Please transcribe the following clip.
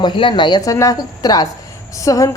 महिलांना याचा नाहक त्रास सहन.